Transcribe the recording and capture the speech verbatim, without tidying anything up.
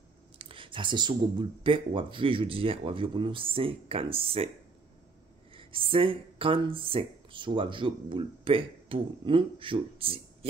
Ça c'est sous boule paix ou a jouer jeudi, ou a jouer pour nous cinquante-cinq. cinquante-cinq. Sou a jouer boule paix pour nous jeudi.